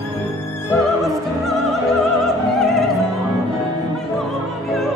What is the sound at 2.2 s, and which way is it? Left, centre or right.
Opera, centre.